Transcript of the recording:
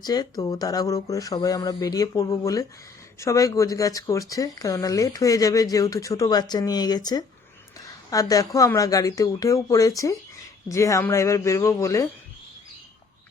তো তাড়াহুড়ো করে সবাই আমরা বেরিয়ে পড়বো বলে সবাই গোছগাছ করছে, কেননা লেট হয়ে যাবে যেহেতু ছোট বাচ্চা নিয়ে গেছে। আর দেখো আমরা গাড়িতে উঠেও পড়েছি যে আমরা এবার বেরোবো বলে।